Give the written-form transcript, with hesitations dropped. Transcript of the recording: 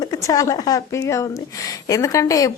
చాలా హ్యాపీగా ఉంది. ఎందుకంటే.